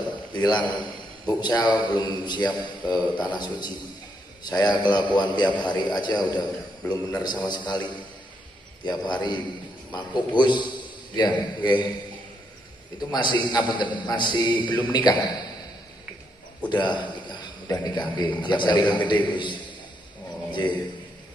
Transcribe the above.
Bilang, "Bu, saya belum siap ke tanah suci. Saya kelakuan tiap hari aja udah belum benar sama sekali. Tiap hari mangkuk, Gus." Ya. Oke. Itu masih, ngapunten, masih belum nikah? Udah nikah. Udah nikah, nggih. Tiap hari Anak saya udah gede, Gus. Oh. Nggih.